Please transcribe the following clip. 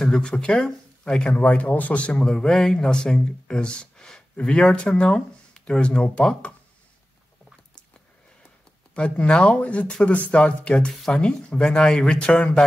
Looks okay. I can write also similar way. Nothing is weird till now. There is no bug. But now it will start get funny when I return back.